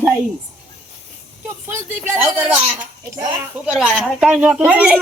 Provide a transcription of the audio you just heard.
શું કરવા આયા? શું કરવા આયા? સરકારી નોકરી.